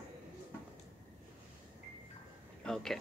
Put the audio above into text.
Okay.